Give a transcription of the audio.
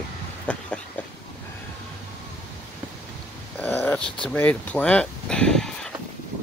That's a tomato plant.